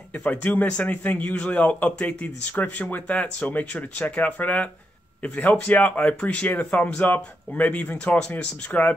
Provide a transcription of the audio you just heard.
If I do miss anything, usually I'll update the description with that, so make sure to check out for that. If it helps you out, I appreciate a thumbs up, or maybe even toss me a subscribe.